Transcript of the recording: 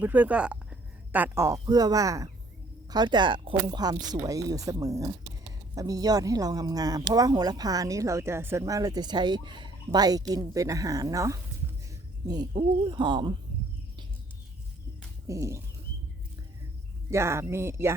เพื่อนๆก็ ตัดออกเพื่อว่า เขาจะคงความสวยอยู่เสมอ มียอดให้เรางามๆเพราะว่าโหระพานี้เราจะส่วนมากเราจะใช้ ใบกินเป็นอาหารเนาะ นี่อู้หอม นี่ อย่า